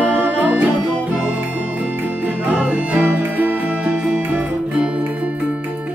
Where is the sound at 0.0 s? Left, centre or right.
Right.